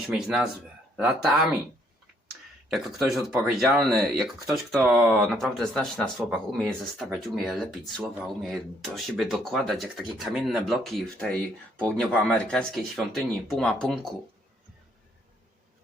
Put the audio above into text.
Mieć nazwę. Latami. Jako ktoś odpowiedzialny, jako ktoś, kto naprawdę zna się na słowach, umie je zestawiać, umie je lepić słowa, umie je do siebie dokładać, jak takie kamienne bloki w tej południowoamerykańskiej świątyni Puma Punku.